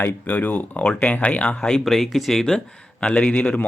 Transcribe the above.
ഒരു all time high. ആ high break ചെയ്ത് നല്ല രീതിയിലൊരു.